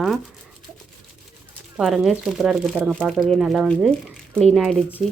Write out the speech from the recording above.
பாருங்கள், சூப்பராக இருக்குது பாருங்கள். பார்க்கவே நல்லா வந்து க்ளீன் ஆகிடுச்சு.